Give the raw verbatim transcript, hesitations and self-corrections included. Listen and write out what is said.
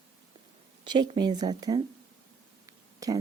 Çekmeyin zaten.